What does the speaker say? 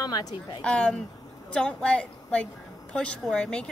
On my team page. Don't let, like, push for it. Make it.